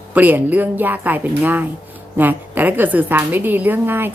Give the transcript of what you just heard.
เปลี่ยนเรื่องยากกลายเป็นง่ายนะแต่ถ้าเกิดสื่อสารไม่ดีเรื่องง่าย